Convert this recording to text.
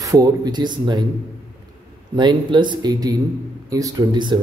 4, which is 9. 9 plus 18 is 27.